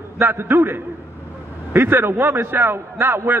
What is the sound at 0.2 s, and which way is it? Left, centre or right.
A man's voice, right.